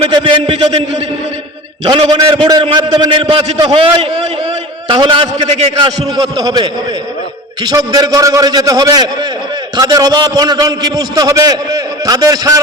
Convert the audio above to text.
BNP যদি জনগণের ভোটের মাধ্যমে নির্বাচিত হয়, তাহলে আজকে থেকে কাজ শুরু করতে হবে। কৃষকদের ঘরে ঘরে যেতে হবে, তাদের অভাব অনটন কি বুঝতে হবে, তাদের সার।